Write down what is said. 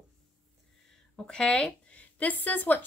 Okay, this is what